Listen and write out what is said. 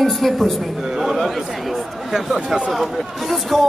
Slippers, maybe. This is called.